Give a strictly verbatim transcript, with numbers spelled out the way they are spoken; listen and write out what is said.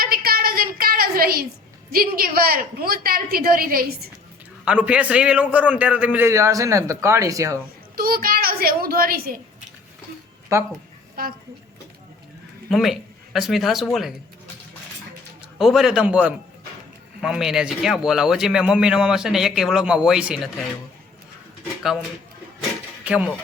તારથી કાળો જ ને કાળો જ રહીશ જિંદગીભર. હું તારથી ધોરી રહીશ. આનું ફેસ રિવીલ હું કરું ને ત્યારે તમે જોજો, આ છે ને તો કાળી છે હવે. તું કાળો છે, હું ધોરી છે. પાકું? પાકું. મમ્મી, અસ્મિત હાસુ બોલે કે ઉભા રહ્યો તમે બોલ. મમ્મીને હજી ક્યાં બોલાવો? હજી મેં મમ્મીના મામા છે ને એકે વ્લોગમાં વોઇસ નથી આવ્યો. કા મમ્મી, કેમ?